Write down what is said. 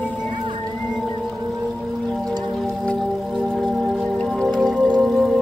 (no speech)